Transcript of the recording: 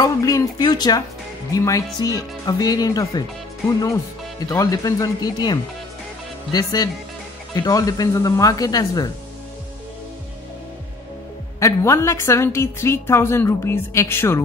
Probably in future, we might see a variant of it. Who knows? It all depends on KTM. They said it all depends on the market as well. At 1,73,000 rupees ex-showroom,